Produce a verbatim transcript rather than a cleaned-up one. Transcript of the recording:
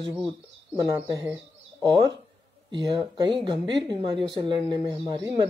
मजबूत बनाते हैं और यह कई गंभीर बीमारियों से लड़ने में हमारी मदद।